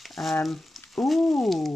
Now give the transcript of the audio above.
Ooh.